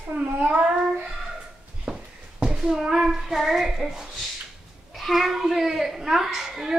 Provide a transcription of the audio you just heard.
For more, if you want to play, it can be not.